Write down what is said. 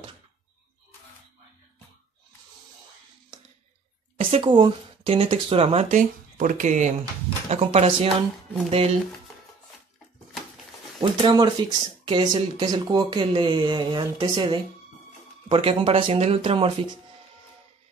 Este cubo tiene textura mate porque a comparación del Ultramorphix, que es el cubo que le antecede, porque a comparación del Ultramorphix,